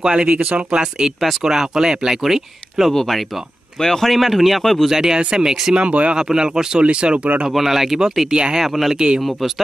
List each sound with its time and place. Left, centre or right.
0.0 s speech: right
2.9 s speech: centre
4.1 s speech: centre
4.8 s speech: centre
5.8 s speech: right
6.1 s speech: centre
6.8 s speech: right
7.5 s speech: centre
8.3 s speech: right
8.5 s speech: centre
8.9 s speech: right